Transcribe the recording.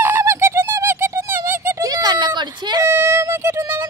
আমার কেটো না, আমার কেটো না, আমার কেটো না। কে কান্না করছে? আমার কেটো না, আমার।